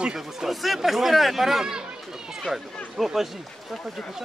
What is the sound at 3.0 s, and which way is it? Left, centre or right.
Speech, centre.